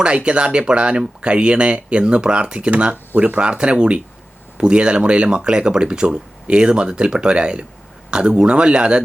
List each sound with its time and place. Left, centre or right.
0.0 s speech: right